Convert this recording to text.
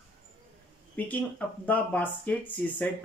Picking up the basket, she said.